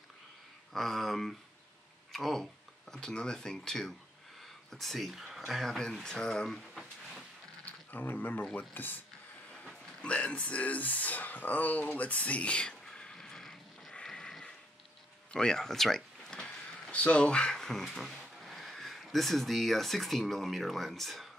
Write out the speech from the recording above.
Oh, that's another thing too. Let's see. I haven't, I don't remember what this lens is. Oh, let's see. Oh yeah, that's right. So this is the 16 millimeter lens.